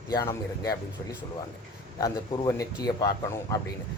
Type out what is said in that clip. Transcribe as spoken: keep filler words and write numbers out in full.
தியானம் இருங்க அப்படின்னு சொல்லி சொல்லுவாங்க. அந்த புருவ நெற்றியை பார்க்கணும் அப்படின்னு.